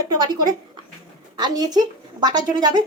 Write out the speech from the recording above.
একটা বাটি করে আর নিয়েছি, বাটার জন্য যাবে।